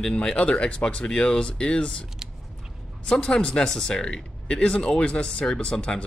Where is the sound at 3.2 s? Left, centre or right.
Centre.